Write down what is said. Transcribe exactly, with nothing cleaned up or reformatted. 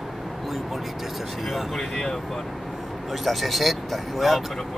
Muy bonita esta ciudad. Policía lo para. No está sesenta, yo voy a No, pero por